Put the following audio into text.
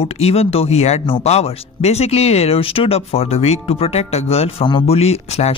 Even though he had no powers. Basically, Lelouch stood up for the weak to protect a girl from a bully slash.